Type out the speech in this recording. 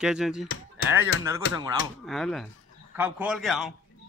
क्या जी? है जो नरको संग बनाओ। हाला। खब खोल के आओ।